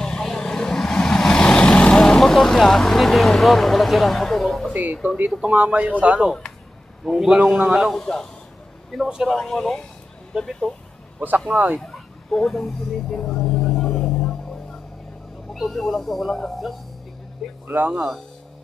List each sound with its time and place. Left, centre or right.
0.0 s vehicle: centre
3.3 s speech: centre
5.0 s a man's voice: right
7.1 s a man's voice: centre
8.0 s speech: centre
11.1 s a man's voice: right
11.8 s vehicle: centre
13.8 s music: left
15.5 s speech: centre
17.6 s speech: right
17.9 s speech: centre